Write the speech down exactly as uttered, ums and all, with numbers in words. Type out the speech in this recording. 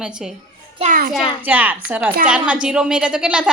છે? ચાર. ચાર. સરસ. ચારમાં જીરો ઉમેરે તો કેટલા થાય?